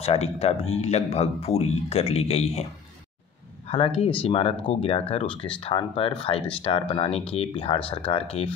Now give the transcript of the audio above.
औपचारिकता भी लगभग पूरी कर ली गई है। हालांकि इस इमारत को गिराकर उसके स्थान पर 5 स्टार बनाने के बिहार सरकार के।